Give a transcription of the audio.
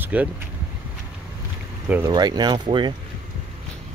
Good. Go to the right now for you.